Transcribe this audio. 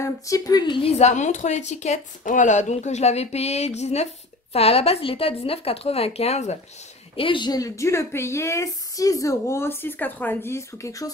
Un petit pull Lisa, montre l'étiquette. Voilà, donc je l'avais payé 19... Enfin, à la base, il était à 19,95. Et j'ai dû le payer 6 €, 6,90 ou quelque chose.